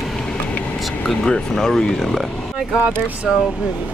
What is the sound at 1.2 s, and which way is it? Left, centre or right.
Speech, centre.